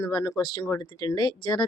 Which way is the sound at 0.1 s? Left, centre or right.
Left.